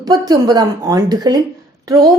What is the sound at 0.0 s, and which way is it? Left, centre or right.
A woman's voice, centre.